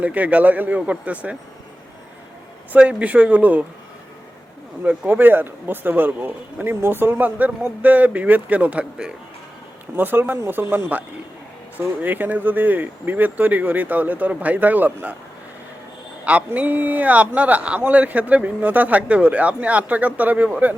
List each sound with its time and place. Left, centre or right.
0.0 s speech: centre
2.7 s speech: centre
4.8 s speech: right
9.9 s speech: right
12.0 s speech: right
16.6 s speech: right